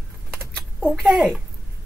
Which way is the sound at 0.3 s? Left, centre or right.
Centre.